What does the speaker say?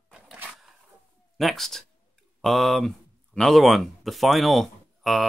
Next, another one, the final.